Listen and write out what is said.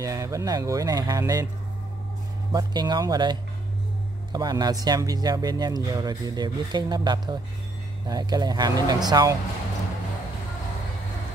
Vẫn là gối này hàn lên, bắt cái ngõm vào đây. Các bạn nào xem video bên em nhiều rồi thì đều biết cách lắp đặt thôi. Đấy, cái này hàn lên đằng sau.